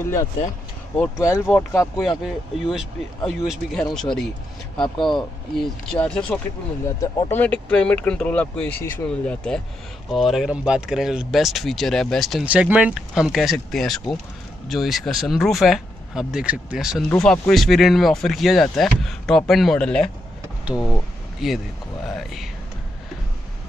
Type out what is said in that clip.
मिल जाता है। और 12 वॉट का आपको यहाँ पे USB कह रहा हूँ सॉरी, आपका ये चार्जर सॉकेट भी मिल जाता है। Automatic climate control आपको AC इसमें मिल जाता है। और अगर हम बात करें जो बेस्ट फीचर है, best in segment हम कह सकते हैं इसको, जो इसका सनरूफ है, आप देख सकते हैं सनरूफ आपको इस वेरिएंट में ऑफर किया जाता है। Top end model है। तो ये देखो भाई।